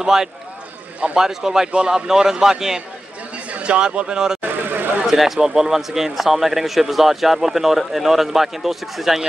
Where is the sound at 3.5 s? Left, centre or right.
Right.